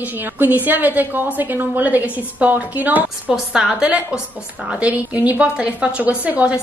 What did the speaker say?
Quindi se avete cose che non volete che si sporchino, spostatele o spostatevi. Io ogni volta che faccio queste cose.